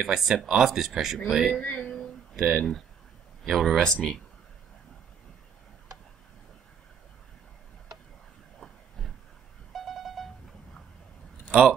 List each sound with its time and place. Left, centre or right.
0.0 s speech: centre
1.6 s speech: left
1.9 s a sound: centre
3.4 s speech: centre
8.5 s train: centre
9.7 s a sound: centre